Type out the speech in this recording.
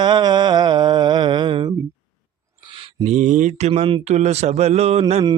నీతిమంతుల సభలో నన్ను.